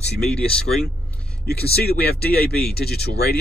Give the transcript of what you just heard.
Multimedia screen. You can see that we have DAB digital radio.